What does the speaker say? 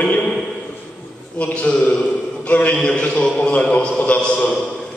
От управлінням житлово-комунального господарства.